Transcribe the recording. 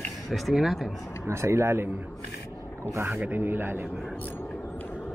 Testingin natin. Nasa ilalim. Kung kakagatin yung ilalim.